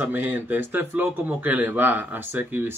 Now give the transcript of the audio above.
Mi gente, este flow como que le va a Ceky.